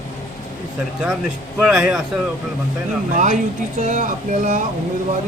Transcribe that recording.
सरकार निष्फळ आहे असं आपल्याला म्हणता येणार नाही. महायुतीचं आपल्याला उमेदवारी.